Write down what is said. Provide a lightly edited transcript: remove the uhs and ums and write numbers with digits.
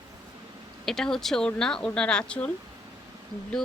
এটা হচ্ছে ওড়না, ওড়নার আঁচল ব্লু।